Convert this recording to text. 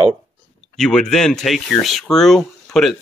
You would then take your screw, put it